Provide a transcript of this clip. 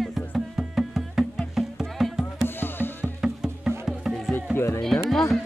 Ezekiel naina.